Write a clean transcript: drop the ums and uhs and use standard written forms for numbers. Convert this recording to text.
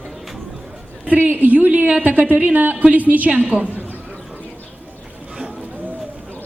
Сестри Юлія та Катерина Колісніченко.